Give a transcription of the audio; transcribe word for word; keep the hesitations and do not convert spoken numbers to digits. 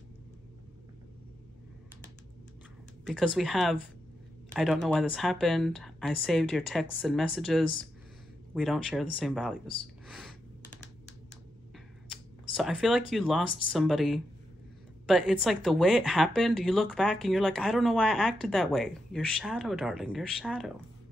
Because we have, I don't know why this happened. I saved your texts and messages. We don't share the same values. So I feel like you lost somebody, but it's like the way it happened, you look back and you're like, I don't know why I acted that way. Your shadow, darling, your shadow.